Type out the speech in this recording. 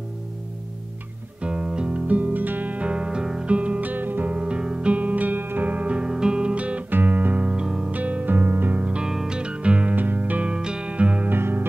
(no speech)